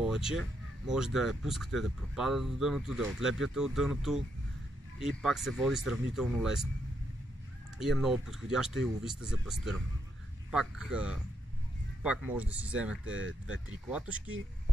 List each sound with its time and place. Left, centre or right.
0.0 s speech: centre
7.8 s speech: centre
12.9 s speech: right
13.7 s speech: centre